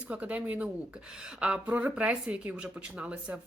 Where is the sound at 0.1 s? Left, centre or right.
Centre.